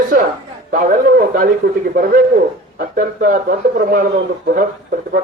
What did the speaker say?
ದಿವಸ ತಾವೆಲ್ಲರೂ ತಾಳಿಕೋಟೆಗೆ ಬರಬೇಕು. ಅತ್ಯಂತ ದೊಡ್ಡ ಪ್ರಮಾಣದ ಒಂದು ಬೃಹತ್ ಪ್ರತಿಭಟನೆ.